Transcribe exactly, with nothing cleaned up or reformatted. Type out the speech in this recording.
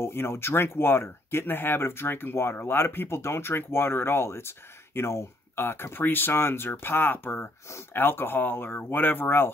You know, drink water. Get in the habit of drinking water. A lot of people don't drink water at all. It's, you know, uh, Capri Suns or pop or alcohol or whatever else.